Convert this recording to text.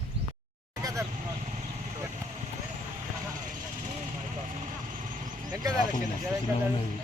ఆకులు మస్తు చిన్నగా ఉన్నాయి.